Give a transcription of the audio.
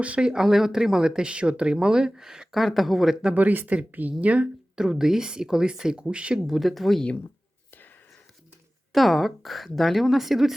Але отримали те, що отримали. Карта говорить: наберись терпіння, трудись, і колись цей кущик буде твоїм. Так, далі у нас ідуть.